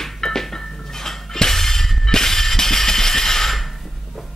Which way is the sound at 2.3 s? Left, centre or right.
Centre.